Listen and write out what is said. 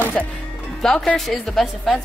Balkesh is the best defense.